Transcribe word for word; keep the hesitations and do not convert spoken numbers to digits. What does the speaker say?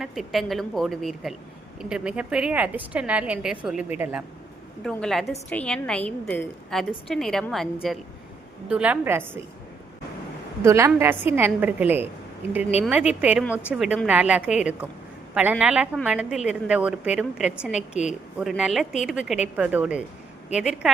திட்டங்களும் போடுவீர்கள். இன்று மிகப்பெரிய அதிர்ஷ்ட நாள் என்றே சொல்லிவிடலாம். இன்று உங்கள் அதிர்ஷ்ட எண் ஐந்து, அதிர்ஷ்ட நிறம் மஞ்சள். துலாம் ராசி. துலாம் ராசி நண்பர்களே, இன்று நிம்மதி பெருமூச்சு விடும் நாளாக இருக்கும். பல நாளாக மனதில் இருந்த ஒரு பெரும் பிரச்சனைக்கு ஒரு நல்ல தீர்வு கிடைப்பதோடு எதிர்கால.